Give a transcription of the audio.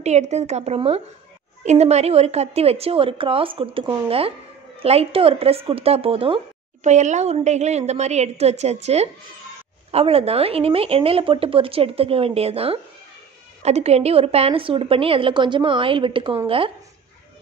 எடுத்ததுக்கப்புறமா இந்த மாதிரி ஒரு கத்தி வச்சு ஒரு கிராஸ் கொடுத்துக்கோங்க. லைட்டாக ஒரு ப்ரெஸ் கொடுத்தா போதும். இப்போ எல்லா உருண்டைகளும் இந்த மாதிரி எடுத்து வச்சாச்சு. அவ்வளோதான். இனிமேல் எண்ணெயில் போட்டு பொரித்து எடுத்துக்க வேண்டியதுதான். அதுக்கு வேண்டி ஒரு பேனை சூடு பண்ணி அதில் கொஞ்சமாக ஆயில் விட்டுக்கோங்க.